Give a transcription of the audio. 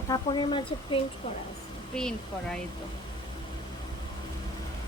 কাপড়ের মাঝে প্রিন্ট করা আছে। প্রিন্ট করা, এই তো।